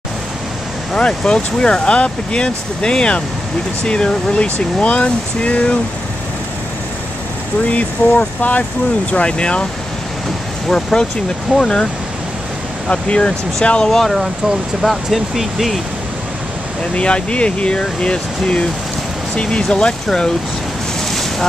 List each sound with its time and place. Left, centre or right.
0.9 s speech: centre
7.7 s speech: left
9.1 s speech: left
10.7 s speech: centre
16.9 s speech: left
21.1 s boat: centre